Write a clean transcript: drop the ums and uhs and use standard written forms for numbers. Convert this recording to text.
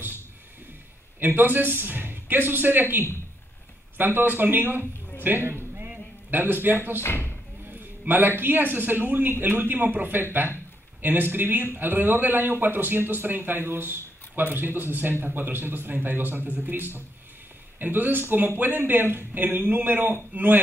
Entonces, ¿qué sucede aquí? ¿Están todos conmigo? ¿Sí? ¿Están despiertos? Malaquías es el último profeta en escribir alrededor del año 432, 460, 432 antes de Cristo. Entonces, como pueden ver en el número 9,